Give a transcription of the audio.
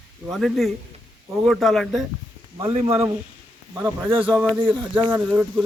ఇవన్నింటినీ పోగొట్టాలంటే మళ్ళీ మనము మన ప్రజాస్వామ్యాన్ని, రాజ్యాంగాన్ని నిలబెట్టుకునే.